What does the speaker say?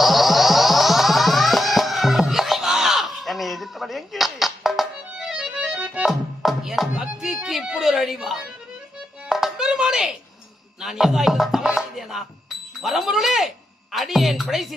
இறைவா! என்னை எதிர்த்தவன் எங்கே? என் பக்திக்கு இப்படி ஒரு அழிவா? பெருமானே, நான் ஏதாவது தவறு செய்தேனா? பரம்பொருளே, அடியேன் பிழை.